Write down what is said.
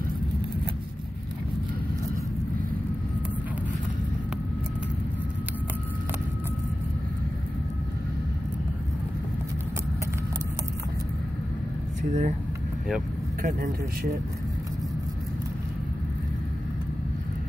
See there? Yep. Cutting into shit.